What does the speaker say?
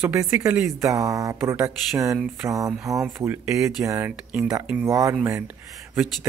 So basically is the protection from harmful agent in the environment which